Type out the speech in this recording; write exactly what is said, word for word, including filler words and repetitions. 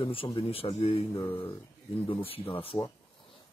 Nous sommes venus saluer une, une de nos filles dans la foi.